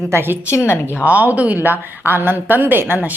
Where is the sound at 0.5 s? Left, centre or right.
Left.